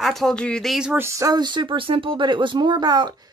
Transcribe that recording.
I told you these were so super simple, but it was more about